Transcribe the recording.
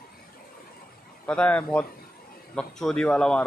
पता है बहुत बकचोदी वाला मारा।